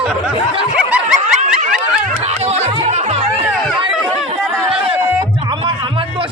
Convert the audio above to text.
আমার দোষ।